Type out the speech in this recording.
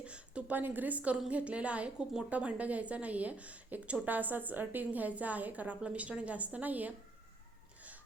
तुपाने Greece करून घेतलेलं आहे. खूप मोठं भांडं घ्यायचं नाही आहे, एक छोटा असाच टीन घ्यायचा आहे, कारण आपलं मिश्रण जास्त नाही आहे.